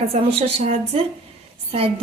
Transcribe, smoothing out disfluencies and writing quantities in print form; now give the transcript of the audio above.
চামচের সাহায্যে সাইড।